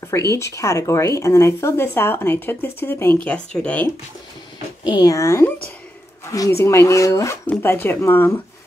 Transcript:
For each category, and then I filled this out and I took this to the bank yesterday. And I'm using my new Budget Mom.